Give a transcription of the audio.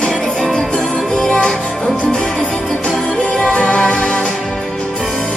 그대 생각뿐이라, 온통 그대 생각뿐이라.